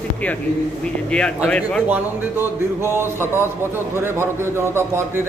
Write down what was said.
আজকে খুব আনন্দিত, দীর্ঘ 27 বছর ধরে ভারতীয় জনতা পার্টির।